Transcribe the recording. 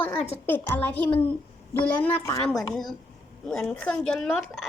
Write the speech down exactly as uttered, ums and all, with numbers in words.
คนอาจจะติดอะไรที่มันดูแล้วหน้าตาเหมือน เหมือนเครื่องยนต์รถ